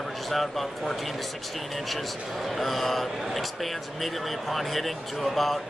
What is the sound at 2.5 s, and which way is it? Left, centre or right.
A man's voice, centre.